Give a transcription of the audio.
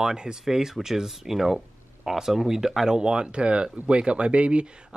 On his face, which is, you know, awesome. I don't want to wake up my baby.